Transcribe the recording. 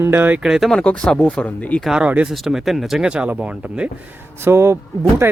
And ఇక్కడైతే మనకు ఒక సబూఫర్ ఉంది. ఈ car audio system అయితే నిజంగా చాలా బాగుంటుంది. So boot.